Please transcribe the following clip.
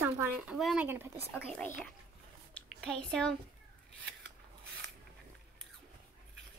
Dump on it. Where am I going to put this? Okay, right here. Okay, so.